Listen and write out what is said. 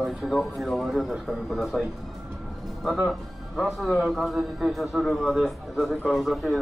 一度身の回りをお確かめください。また、バスが完全に停車するまで座席からお立ち。